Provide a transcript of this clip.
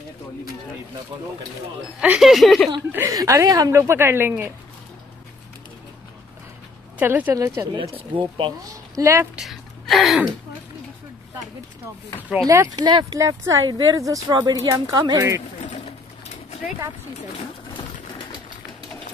अरे हम लोग पकड़ लेंगे। चलो चलो चलो चलो। Go left. Left, left, left side. Where is the strawberry? I'm coming. Straight up, she said, no?